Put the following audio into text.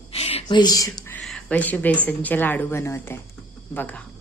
वैशू वैशू बेसनचे लाडू बनवत आहे बघा.